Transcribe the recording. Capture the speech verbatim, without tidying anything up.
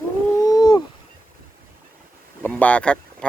ลำบากครับ.